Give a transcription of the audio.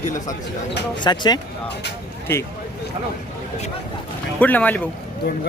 700. ठीक. कुठला माल आहे भाऊ?